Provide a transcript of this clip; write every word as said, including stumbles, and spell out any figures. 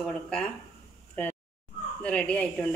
കൊടുക്കാം. ഇത് റെഡി ആയിട്ടുണ്ട്.